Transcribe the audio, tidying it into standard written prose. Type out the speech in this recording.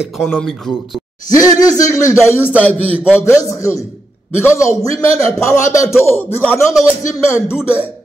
economic growth. See this English that you style big, but basically, because of women empowerment, oh, because I don't know what men do there.